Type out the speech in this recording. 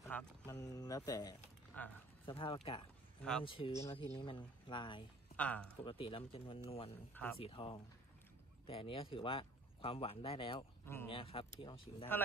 ครับ มันแล้วแต่ สภาพอากาศ ครับ มันชื้นแล้วทีนี้มันลาย ปกติแล้วมันจะนวลๆเป็นสีทอง แต่อันนี้ก็ถือว่าความหวานได้แล้วอย่างเงี้ยครับที่ลองชิมได้